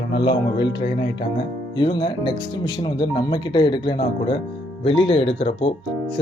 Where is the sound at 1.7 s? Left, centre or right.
Left.